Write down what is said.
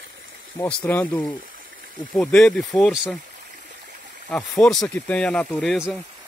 Mostrando o poder de força, a força que tem a natureza.